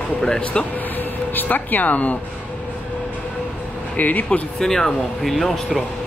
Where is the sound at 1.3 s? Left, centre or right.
Left.